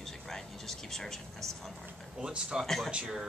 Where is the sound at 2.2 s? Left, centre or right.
Centre.